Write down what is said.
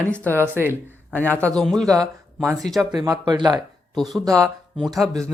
स्थळ असेल. आणि आता जो मुलगा मानसीच्या प्रेमात पडलाय तो सुद्धा मोठा बिझनेस.